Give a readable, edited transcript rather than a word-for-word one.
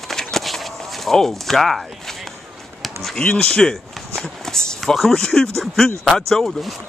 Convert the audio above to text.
Oh, God. He's eating shit. Fucking with Keith the Peace. I told him.